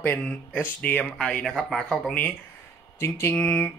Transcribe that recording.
เป็น HDMI นะครับ มาเข้าตรงนี้ จริงๆ